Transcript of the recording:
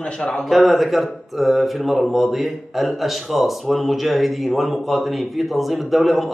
شرع الله. كما ذكرت في المرة الماضية، الأشخاص والمجاهدين والمقاتلين في تنظيم الدولة هم.